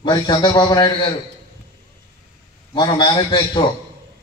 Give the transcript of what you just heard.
మరి చంద్రబాబు నాయుడు గారు మన మేనిఫెస్టో.